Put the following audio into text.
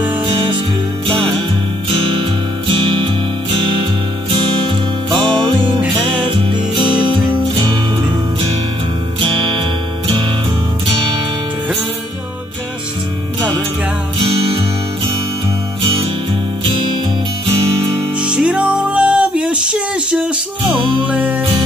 Last goodbye. Falling has a different meaning. To her, you're just another guy. She don't love you, she's just lonely.